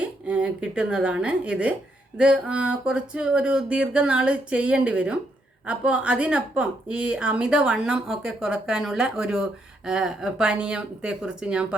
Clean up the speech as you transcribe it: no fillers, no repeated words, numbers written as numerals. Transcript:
കിട്ടുന്നതാണ് ഇത്. ഇത് കുറച്ച് ഒരു ദീർഘനാൾ ചെയ്യേണ്ടി വരും. അപ്പോൾ അതിനൊപ്പം ഈ അമിതവണ്ണം ഒക്കെ കുറക്കാനുള്ള ഒരു പാനീയത്തെക്കുറിച്ച് ഞാൻ.